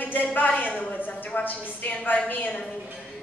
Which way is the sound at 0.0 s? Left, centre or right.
Left.